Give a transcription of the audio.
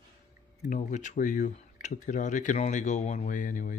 Know which way you took it out. It can only go one way anyway.